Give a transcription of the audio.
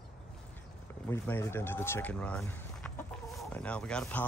We've made it into the chicken run. Right now we got a pile.